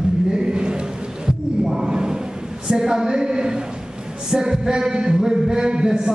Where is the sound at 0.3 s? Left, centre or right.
Right.